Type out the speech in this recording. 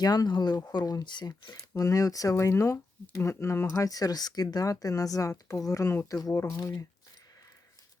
Янголи-охоронці, вони оце лайно намагаються розкидати назад, повернути ворогові.